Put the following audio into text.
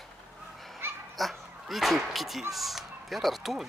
Ah, eating kitties. There are two of